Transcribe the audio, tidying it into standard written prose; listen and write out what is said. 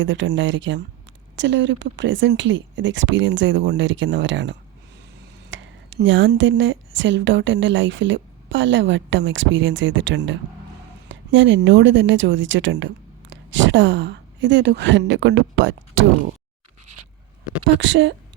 ചെയ്തിട്ടുണ്ടായിരിക്കാം. ചിലവരിപ്പോൾ presently ഇത് experience ചെയ്തുകൊണ്ടിരിക്കുന്നവരാണ്. ഞാൻ തന്നെ സെൽഫ് ഡൗട്ട് എന്റെ ലൈഫിൽ പല വട്ടം എക്സ്പീരിയൻസ് ചെയ്തിട്ടുണ്ട്. ഞാൻ എന്നോട് തന്നെ ചോദിച്ചിട്ടുണ്ട്, ഷടാ, ഇത് എന്നെ കൊണ്ട് പറ്റുമോ? പക്ഷെ.